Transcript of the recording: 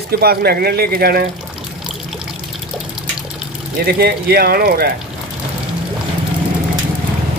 इसके पास मैग्नेट लेके जाना है। ये देखिए ये ऑन हो रहा है।